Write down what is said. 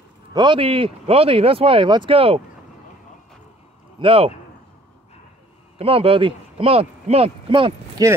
Bodhi, Bodhi, this way. Let's go. No. Come on, Bodhi. Come on, come on, come on. Get it.